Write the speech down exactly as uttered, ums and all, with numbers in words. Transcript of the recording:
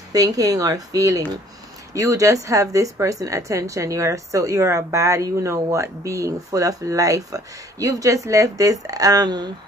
Thinking or feeling. You just have this person attention. You are so you're a bad, you know what, being full of life. You've just left this um.